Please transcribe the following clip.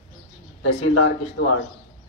तहसीलदार Kishtwar.